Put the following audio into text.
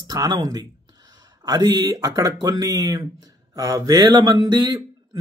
స్థానం ఉంది. అది అక్కడ కొన్ని వేల మంది.